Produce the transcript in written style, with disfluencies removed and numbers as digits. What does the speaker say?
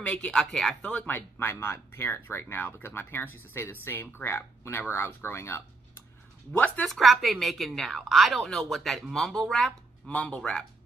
Making, okay, I feel like my parents right now, because my parents used to say the same crap whenever I was growing up. What's this crap they making now? I don't know what that mumble rap. Mumble rap.